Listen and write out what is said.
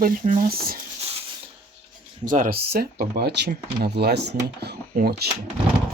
У нас. Зараз все побачимо на власні очі.